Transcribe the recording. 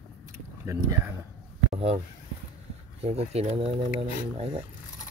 Định dạng hơn. Cái kia nó ấy đó.